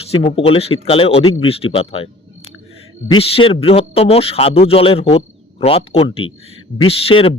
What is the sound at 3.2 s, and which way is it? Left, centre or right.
A man's voice, left.